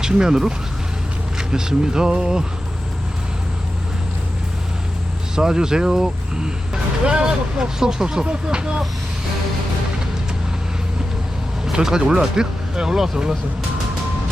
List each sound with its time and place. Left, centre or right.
0.0 s speech: centre
5.4 s speech: centre
7.0 s speech: right
11.7 s speech: centre